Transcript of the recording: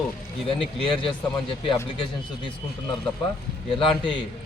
ఇవన్నీ క్లియర్ చేస్తామని చెప్పి అప్లికేషన్స్ తీసుకుంటున్నారు తప్ప ఎలాంటి